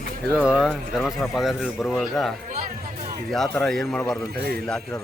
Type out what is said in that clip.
ಇದು ಧರ್ಮಸ್ಥಳ ಪಾದಯಾತ್ರೆಗೆ ಬರುವಾಗ ಇದು ಯಾವ ಥರ ಏನು ಮಾಡಬಾರ್ದು ಅಂತೇಳಿ ಇಲ್ಲಿ ಹಾಕಿರೋದು.